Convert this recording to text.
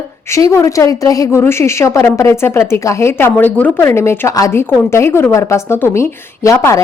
श्री गुरुचरित्र हे गुरु शिष्य परंपरेचे प्रतीक आहे. त्यामुळे गुरुपौर्णिमेच्या आधी कोणत्याही गुरुवारपासून तुम्ही या पारायण.